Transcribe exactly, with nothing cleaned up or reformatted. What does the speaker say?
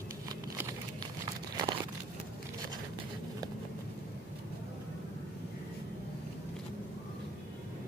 (no speech)